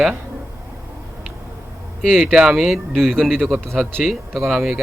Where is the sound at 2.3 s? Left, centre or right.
Centre.